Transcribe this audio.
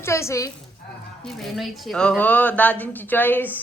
Choice आहे. ही बहीण. ओहो, दाजींची चॉईस.